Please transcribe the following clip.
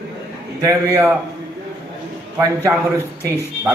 દ્રવ્ય પંચામૃતથી.